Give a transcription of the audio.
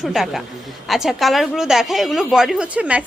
টাকা। আচ্ছা, কালারগুলো দেখায়, এগুলো বডি হচ্ছে।